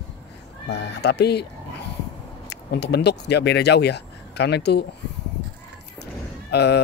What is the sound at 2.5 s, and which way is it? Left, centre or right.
Speech, left.